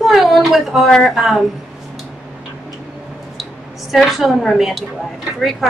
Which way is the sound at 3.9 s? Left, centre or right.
Centre.